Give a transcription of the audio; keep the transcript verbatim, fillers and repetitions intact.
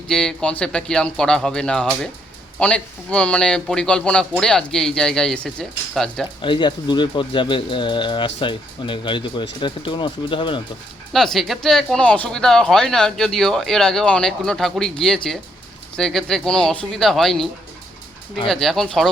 যে কনসেপ্টটা কীরকম করা হবে না হবে, অনেক মানে পরিকল্পনা করে আজকে এই জায়গায় এসেছে কাজটা। আর এই যে এত দূরের পথ যাবে আহ, রাস্তায়, মানে গাড়িতে করে, সেটার ক্ষেত্রে কোনো অসুবিধা হবে না তো? না, সেক্ষেত্রে কোনো অসুবিধা হয় না, যদিও এর আগেও অনেকগুলো ঠাকুরই গিয়েছে, সেক্ষেত্রে কোনো অসুবিধা হয়নি। ঠিক আছে, এখন সড়ক।